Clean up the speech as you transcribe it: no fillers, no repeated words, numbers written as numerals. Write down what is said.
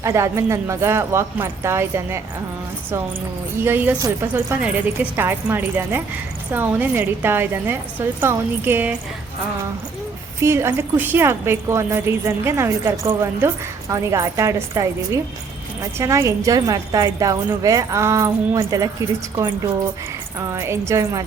ಅದಾದಮೇಲೆ ನನ್ನ ಮಗ ವಾಕ್ ಮಾಡ್ತಾ ಇದ್ದಾನೆ. ಸೊ ಅವನು ಈಗ ಈಗ ಸ್ವಲ್ಪ ಸ್ವಲ್ಪ ನಡೆಯೋದಕ್ಕೆ ಸ್ಟಾರ್ಟ್ ಮಾಡಿದ್ದಾನೆ. ಸೊ ಅವನೇ ನಡೀತಾ ಇದ್ದಾನೆ. ಸ್ವಲ್ಪ ಅವನಿಗೆ ಫೀಲ್ ಅಂದರೆ ಖುಷಿ ಆಗಬೇಕು ಅನ್ನೋ ರೀಸನ್ಗೆ ನಾವಿಲ್ಲಿ ಕರ್ಕೊಬಂದು ಅವನಿಗೆ ಆಟ ಆಡಿಸ್ತಾ ಇದ್ದೀವಿ. ಚೆನ್ನಾಗಿ ಎಂಜಾಯ್ ಮಾಡ್ತಾ ಇದ್ದ ಅವನುವೆ. ಹ್ಞೂ ಅಂತೆಲ್ಲ ಕಿರುಚ್ಕೊಂಡು ಎಂಜಾಯ್ ಮಾಡ್ತಾ.